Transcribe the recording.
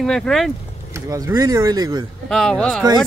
My friend? It was really, really good. It was crazy.